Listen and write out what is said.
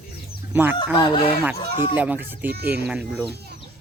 มัดเอาเลย มัดติดแล้วมันก็สิติดเองมันลุง